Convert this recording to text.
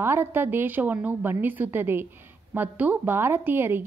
ಭಾರತ ದೇಶವನ್ನು ಬಣ್ಣಿಸುತ್ತದೆ ಮತ್ತು ಭಾರತೀಯರಿಗೆ.